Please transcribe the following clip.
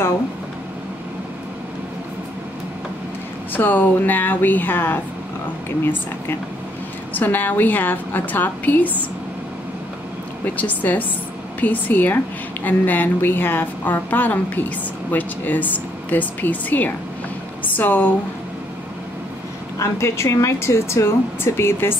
So now we have, oh, give me a second. So now we have a top piece, which is this piece here, and then we have our bottom piece, which is this piece here. So I'm picturing my tutu to be this